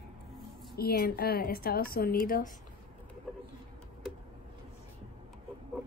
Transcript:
Y en Estados Unidos.